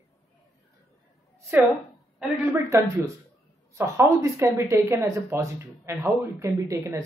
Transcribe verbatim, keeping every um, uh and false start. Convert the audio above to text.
So a little bit confused. So how this can be taken as a positive and how it can be taken as